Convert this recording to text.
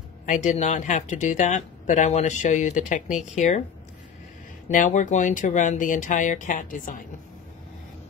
I did not have to do that, but I want to show you the technique here. Now we're going to run the entire cat design.